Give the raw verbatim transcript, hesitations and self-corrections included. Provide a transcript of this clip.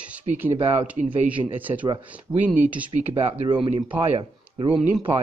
Speaking about invasion, et cetera, we need to speak about the Roman Empire. The Roman Empire.